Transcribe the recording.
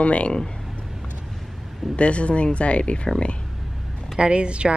This is an anxiety for me. Daddy's